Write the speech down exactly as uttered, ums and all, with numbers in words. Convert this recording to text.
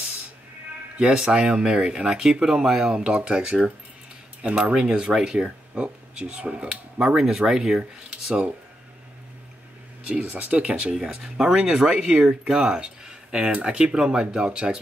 Yes, I am married, and I keep it on my um, dog tags here, and my ring is right here. Oh, Jesus, where'd it go? My ring is right here. So, Jesus, I still can't show you guys. My ring is right here, gosh. And I keep it on my dog tags.